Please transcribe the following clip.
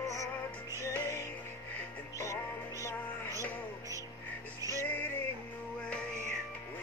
Hard to take, and all of my hope is fading away.